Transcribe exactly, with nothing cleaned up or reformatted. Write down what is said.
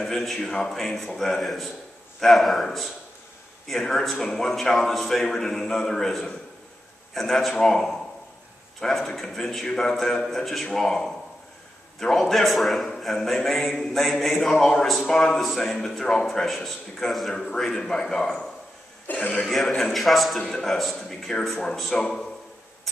Convince you how painful that is. That hurts. It hurts when one child is favored and another isn't. And that's wrong. So I have to convince you about that. That's just wrong. They're all different, and they may, they may not all respond the same, but they're all precious because they're created by God. And they're given and trusted to us to be cared for them. So